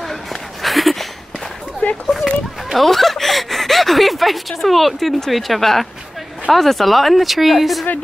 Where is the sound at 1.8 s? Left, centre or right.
Left.